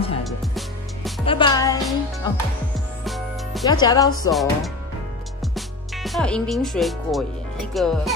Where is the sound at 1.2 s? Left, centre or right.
Centre.